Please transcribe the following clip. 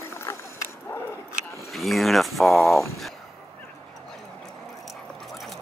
Beautiful.